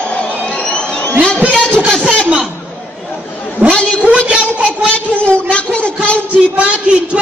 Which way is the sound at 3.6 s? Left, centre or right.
Right.